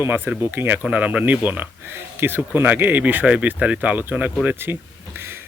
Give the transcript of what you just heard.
মাছের বুকিং এখন আর আমরা নিব না। কিছুক্ষণ আগে এই বিষয়ে বিস্তারিত আলোচনা করেছি।